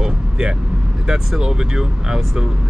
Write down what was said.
Yeah, that's still overdue. I'll still